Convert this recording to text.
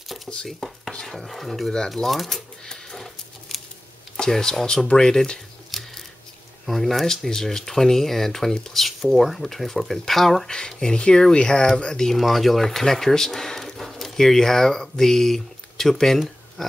Let's see, just undo that lock. Here it's also braided, organized. These are 20 and 20 plus 4, or 24 pin power. And here we have the modular connectors. Here you have the 2-pin.